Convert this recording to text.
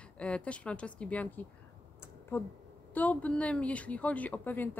Też Franceski Bianchi. Podobnym, jeśli chodzi o pewien